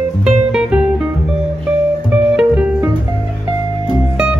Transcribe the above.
(no speech)